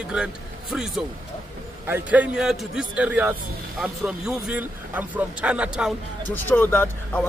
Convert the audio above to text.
Immigrant free zone. I came here to these areas. I'm from Yeoville, I'm from Chinatown, to show that our